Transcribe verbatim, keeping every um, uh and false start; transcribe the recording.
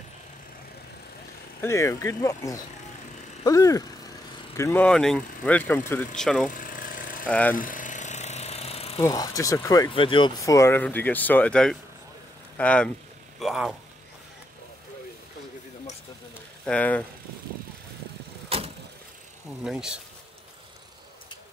Hello, good morning. Hello. Good morning. Welcome to the channel. Um, oh, just a quick video before everybody gets sorted out. Um, wow. Uh, oh, nice.